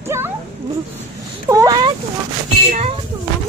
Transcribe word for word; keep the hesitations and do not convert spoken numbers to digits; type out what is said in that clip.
क्यों?